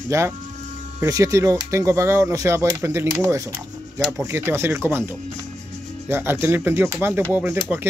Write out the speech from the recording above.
¿Ya? Pero si este lo tengo apagado no se va a poder prender ninguno de esos, ¿ya? Porque este va a ser el comando, ¿ya? Al tener prendido el comando puedo prender cualquier